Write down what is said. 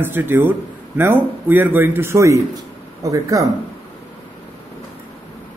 Institute. Now we are going to show it. Okay, come.